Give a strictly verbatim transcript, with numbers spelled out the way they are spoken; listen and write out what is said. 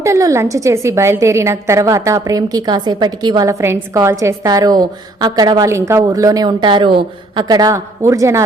హోటల్లో లంచ్ చేసి బయలుదేరిన తర్వాత ప్రేమ్కి కాసేపటికి వాళ్ళ ఫ్రెండ్స్ కాల్ చేస్తారు. అక్కడ వాళ్ళు ఇంకా ఊర్లోనే ఉంటారు. అక్కడ ఊరు జనాలు.